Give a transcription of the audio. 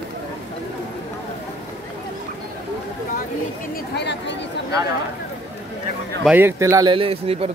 भाई एक तिला ले ले, इसलिए पर।